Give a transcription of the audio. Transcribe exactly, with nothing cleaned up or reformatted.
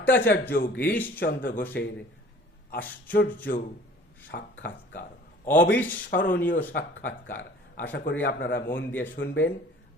ভট্টাচার্য গিরিশচন্দ্র ঘোষের আশ্চর্য সাক্ষাৎকার, অবিস্মরণীয় সাক্ষাৎকার। আশা করি আপনারা মন দিয়ে শুনবেন।